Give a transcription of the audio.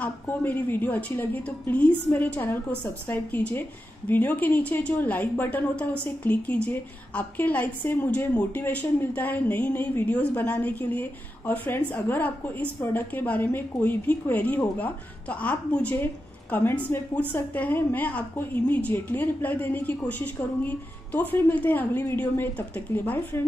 आपको मेरी वीडियो अच्छी लगी तो प्लीज़ मेरे चैनल को सब्सक्राइब कीजिए। वीडियो के नीचे जो लाइक बटन होता है उसे क्लिक कीजिए। आपके लाइक से मुझे मोटिवेशन मिलता है नई नई वीडियोस बनाने के लिए। और फ्रेंड्स, अगर आपको इस प्रोडक्ट के बारे में कोई भी क्वेरी होगा तो आप मुझे कमेंट्स में पूछ सकते हैं, मैं आपको इमीडिएटली रिप्लाई देने की कोशिश करूंगी। तो फिर मिलते हैं अगली वीडियो में, तब तक के लिए बाय फ्रेंड्स।